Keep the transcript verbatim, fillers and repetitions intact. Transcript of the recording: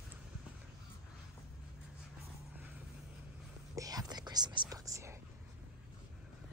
They have the Christmas books here.